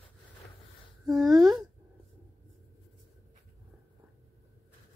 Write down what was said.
Huh?